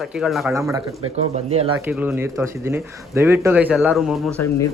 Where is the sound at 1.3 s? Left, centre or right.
Right.